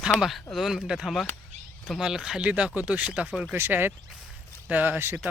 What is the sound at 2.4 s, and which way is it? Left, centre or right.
Speech, right.